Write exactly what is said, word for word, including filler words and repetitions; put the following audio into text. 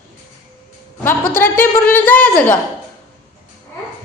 बापू, तुला टेंभुर्णीला जायचं का?